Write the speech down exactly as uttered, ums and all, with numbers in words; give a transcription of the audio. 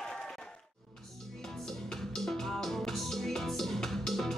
Streets, our streets.